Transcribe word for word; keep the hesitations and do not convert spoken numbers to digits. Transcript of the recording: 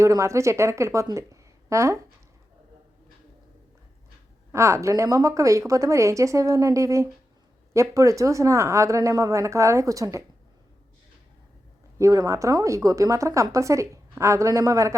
ఈవిడ మాత్రం చెట్టు వెనక్కి వెళ్ళిపోతుంది. ఆ అగ్లనేమ మొక్క వేయకపోతే మరి ఏం చేసేవి ఉన్నాండి ఇవి? ఎప్పుడు చూసినా ఆగ్లనేమ వెనకాలే కూర్చుంటాయి. ఈవిడ మాత్రం, ఈ గోపి మాత్రం కంపల్సరీ ఆగ్లనేమ వెనకాల.